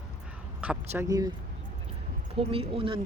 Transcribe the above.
갑자기 봄이 오는.